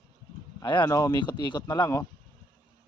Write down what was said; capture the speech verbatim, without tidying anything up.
Ayan oh, umikot-ikot na lang oh.